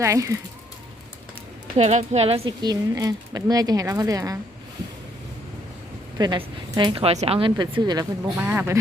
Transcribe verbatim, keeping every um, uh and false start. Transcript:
อย เพื่อเราเพื่อเราสิกินเออบัดเมื่อยจะให้เรามาเลือกเอา เพิ่นน่ะเฮ้ยขอสิเอาเงินเพิ่นซื้อแล้วเพิ่นบ่มาเพิ่น